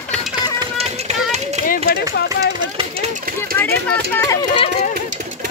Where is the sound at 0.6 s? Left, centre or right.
Right.